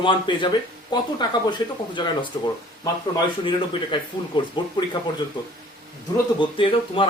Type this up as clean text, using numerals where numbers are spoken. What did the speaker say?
প্রমাণ পেয়ে যাবে কত টাকা পয়সা তো কত জায়গায় নষ্ট করো। মাত্র 999 টাকায় full course, board পরীক্ষা পর্যন্ত। দ্রুত ভর্তি হয়ে যাও। তোমার।